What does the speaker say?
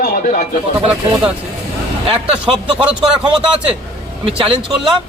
আমাদের রাজ্য কথা বলার ক্ষমতা আছে, একটা শব্দ খরচ করার ক্ষমতা আছে। আমি চ্যালেঞ্জ করলাম।